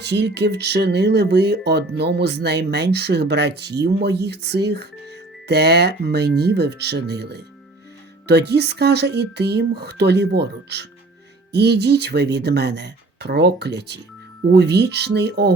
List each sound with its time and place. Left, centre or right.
0.0 s speech: right